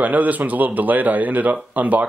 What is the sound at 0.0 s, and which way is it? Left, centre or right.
Speech, right.